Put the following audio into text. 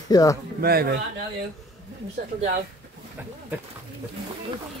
Yeah. Maybe. Right now you settle down.